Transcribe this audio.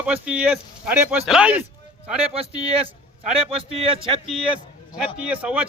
35, 35.5, 35.5, 35.5, 36, 36, सव्वा.